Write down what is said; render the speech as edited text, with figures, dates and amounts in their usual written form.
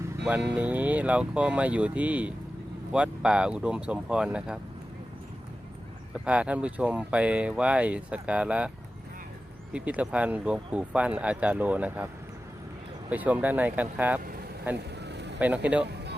วันนี้เราก็มาอยู่ที่ วัดป่าอุดมสมพรนะครับ จะพาท่านผู้ชมไปไหว้สักการะ พิพิธภัณฑ์หลวงปู่ฟั่นอาจารโลนะครับ ไปชมด้านในกันครับ ไปน้องเคโด.